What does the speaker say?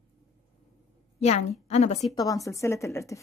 يعني أنا بسيب طبعا سلسلة الارتفاع.